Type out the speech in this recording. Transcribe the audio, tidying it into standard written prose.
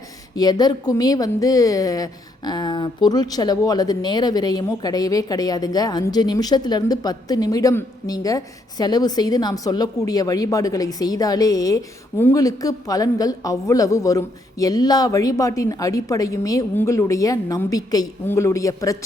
எதற்குமே வந்து பொருள் செலவோ அல்லது நேர விரயமோ கிடையவே கிடையாதுங்க. 5 நிமிஷத்துலேருந்து 10 நிமிடம் நீங்கள் செலவு செய்து நாம் சொல்லக்கூடிய வழிபாடுகளை செய்தாலே உங்களுக்கு பலன்கள் அவ்வளவு வரும். எல்லா வழிபாட்டின் அடிப்படையுமே உங்களுடைய நம்பிக்கை, உங்களுடைய பிரச்சனை.